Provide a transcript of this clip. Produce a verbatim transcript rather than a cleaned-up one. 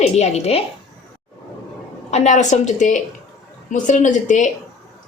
ರೆಡಿಯಾಗಿದೆ. ಅನ್ನ ರಸಂ ಜೊತೆ, ಮೊಸರನ್ನ ಜೊತೆ.